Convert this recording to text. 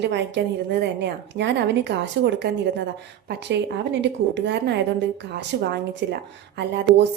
വാങ്ങിക്കാൻ ഇരുന്നത് തന്നെയാ. ഞാൻ അവന് കാശ് കൊടുക്കാൻ ഇരുന്നതാ. പക്ഷേ അവൻ എന്റെ കൂട്ടുകാരനായതുകൊണ്ട് കാശ് വാങ്ങിച്ചില്ല. അല്ലാതെ.